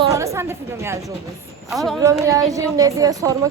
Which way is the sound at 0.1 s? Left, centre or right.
Centre.